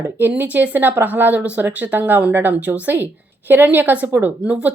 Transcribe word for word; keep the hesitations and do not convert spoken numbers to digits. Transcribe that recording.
ఎన్ని చేసినా ప్రహ్లాదుడు సురక్షితంగా ఉండడం చూసి హిరణ్యకశిపుడు, నువ్వు.